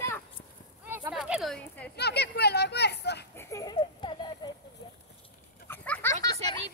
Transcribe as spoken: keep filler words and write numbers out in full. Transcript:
Ma perché dovevi iniziare? No, che è quella, è questa! Quando si arriva.